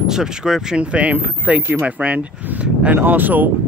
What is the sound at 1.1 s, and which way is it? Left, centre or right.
Speech, right.